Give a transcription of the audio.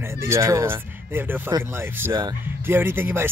These trolls, they have no fucking life. So. Yeah. Do you have anything you might